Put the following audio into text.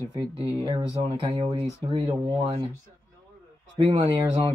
Defeat the Arizona Coyotes 3-1. Speaking about the Arizona